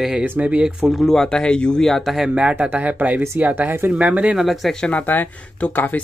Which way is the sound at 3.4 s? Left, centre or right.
Right.